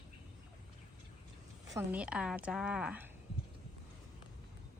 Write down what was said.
ฝั่งนี้อาจ้า